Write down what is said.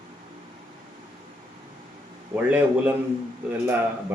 ಒಳ್ಳೆಯ ಊಲನ್ ಎಲ್ಲ.